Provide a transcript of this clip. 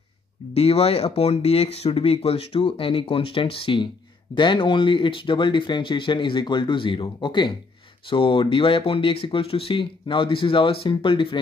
Dy upon dx should be equals to any constant c. Then only its double differentiation is equal to 0. Okay, so dy upon dx equals to c. Now this is our simple differentiation.